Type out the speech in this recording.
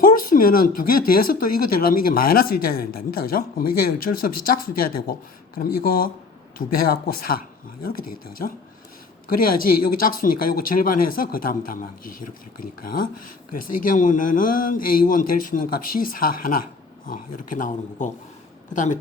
홀수면은 두 개 더해서 또 이거 되려면 이게 마이너스 1 돼야 된답니다. 그죠? 그럼 이게 어쩔 수 없이 짝수 돼야 되고, 그럼 이거 두 배 해갖고 4. 이렇게 되겠다. 그죠? 그래야지 여기 짝수니까 요거 절반해서 그 다음 다음하기 이렇게 될 거니까. 그래서 이 경우는 A1 될 수 있는 값이 4 하나. 이렇게 나오는 거고. 그 다음에.